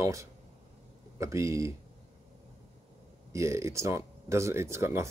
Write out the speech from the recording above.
Not a beer. Yeah, it's not, it's got nothing.